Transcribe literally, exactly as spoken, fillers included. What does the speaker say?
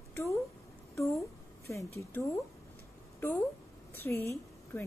two two twenty-two, two three twenty.